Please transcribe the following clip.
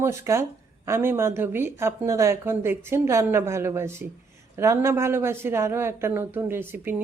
নমস্কার, আমি মাধবী। আপনারা এখন দেখছেন রান্না ভালোবাসি। রান্না ভালোবাসির আরও একটা নতুন রেসিপি।